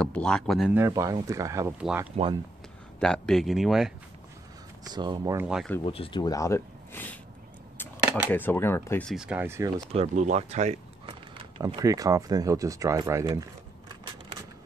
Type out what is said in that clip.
A black one in there, but I don't think I have a black one that big anyway. So more than likely we'll just do without it. Okay, so we're gonna replace these guys here. Let's put our blue Loctite. I'm pretty confident he'll just drive right in.